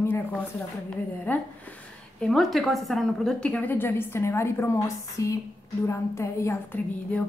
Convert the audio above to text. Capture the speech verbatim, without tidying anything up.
Mille cose da farvi vedere e molte cose saranno prodotti che avete già visto nei vari promossi durante gli altri video.